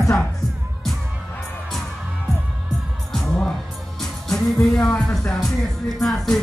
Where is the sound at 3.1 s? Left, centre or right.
Centre.